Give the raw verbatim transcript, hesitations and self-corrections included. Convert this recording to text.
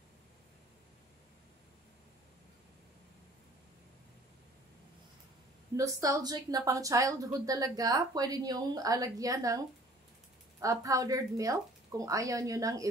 Nostalgic na pang childhood talaga. Pwede niyong uh, lagyan ng uh, powdered milk kung ayaw niyo ng.